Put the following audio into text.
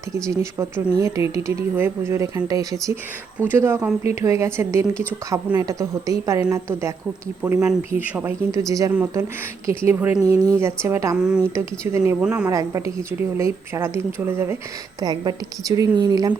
থেকে জিনিসপত্র নিয়ে রেডি টেডি হয়ে পুজোর এখানটায় এসেছি। পুজো দেওয়া কমপ্লিট হয়ে গেছে, দেন কিছু খাবো না এটা তো হতেই পারে না। তো দেখো কি পরিমাণ ভিড়, সবাই কিন্তু যে যার মতন কেটলি ভরে নিয়ে নিয়ে যাচ্ছে, বাট আমি তো কিছুতে নেবো না, আমার এক বাটি খিচুড়ি হলেই সারাদিন চলে যাবে। তো এক বাটি খিচুড়ি নিয়ে নিলাম।